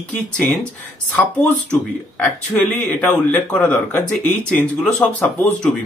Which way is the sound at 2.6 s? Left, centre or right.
Centre.